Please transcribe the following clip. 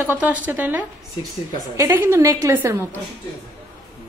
কত আসছে তাহলে? 60-র কাছে। এটা কিন্তু নেকলেসের মতো।